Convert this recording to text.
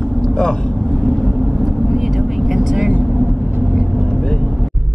Oh. What are you doing? You can turn. Maybe.